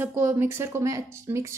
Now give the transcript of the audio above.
सबको मिक्सर को मैं मिक्स।